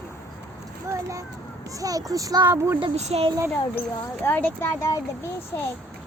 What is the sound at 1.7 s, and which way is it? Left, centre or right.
Speech, right.